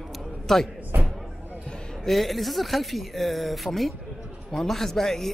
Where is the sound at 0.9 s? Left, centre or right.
Right.